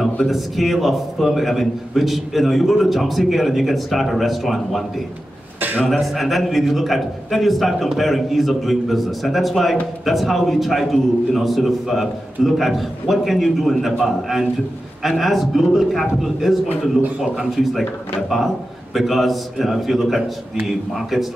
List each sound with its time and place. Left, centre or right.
0.3 s a man's voice: centre
5.6 s a sound: right
5.9 s a man's voice: centre
18.9 s a man's voice: centre